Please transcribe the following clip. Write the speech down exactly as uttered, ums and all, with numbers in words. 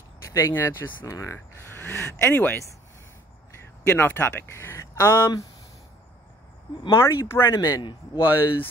thing that just... Uh. Anyways, getting off topic. Um, Marty Brennaman was